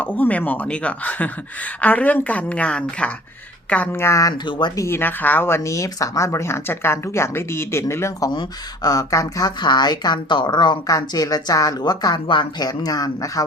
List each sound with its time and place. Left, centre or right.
0.0 s speech: centre
3.9 s speech: left
4.4 s speech: left
4.8 s speech: left
8.3 s speech: left
9.6 s a woman's voice: left
12.6 s speech: left